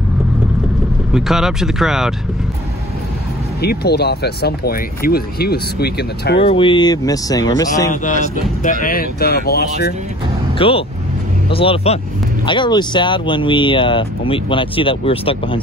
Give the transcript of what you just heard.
We caught up to the crowd. He pulled off at some point. He was squeaking the tires. Who are we missing? We're missing the Veloster. Cool. That was a lot of fun. I got really sad when I see that we were stuck behind.